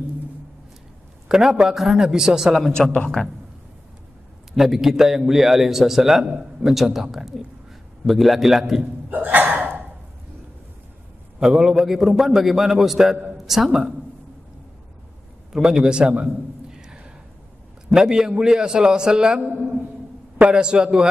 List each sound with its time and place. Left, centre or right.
1.3 s a man's voice: centre
4.6 s a man's voice: centre
8.8 s hiccup: right
11.3 s a man's voice: centre
15.5 s a man's voice: centre
16.7 s a sound: centre
17.8 s a man's voice: centre
19.4 s a man's voice: right